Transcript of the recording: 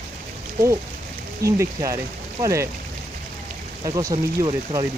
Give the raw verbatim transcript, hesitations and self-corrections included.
O invecchiare? Qual è la cosa migliore tra le due?